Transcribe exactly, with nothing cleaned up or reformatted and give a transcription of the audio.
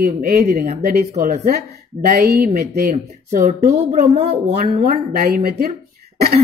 எழுதிடுங்க. That is called as dimethyl. So two bromo one one dimethyl.